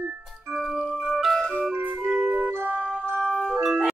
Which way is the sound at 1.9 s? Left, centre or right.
Right.